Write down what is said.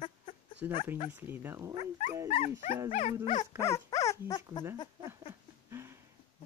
Сюда принесли, да? Ой, скажи, сейчас буду искать сиську, да?